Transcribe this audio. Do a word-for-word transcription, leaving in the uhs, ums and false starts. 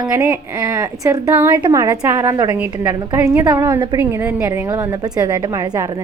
അങ്ങനെ ചെറുതായിട്ട് മഴ ചാറാൻ തുടങ്ങിയിട്ടുണ്ടായിരുന്നു. കഴിഞ്ഞ തവണ വന്നപ്പോഴും ഇങ്ങനെ തന്നെയായിരുന്നു. ഞങ്ങൾ വന്നപ്പോൾ ചെറുതായിട്ട് മഴ ചാറുന്നുണ്ട്.